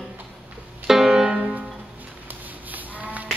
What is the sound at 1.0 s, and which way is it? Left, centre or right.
Music, centre.